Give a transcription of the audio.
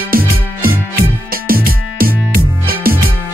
(no speech)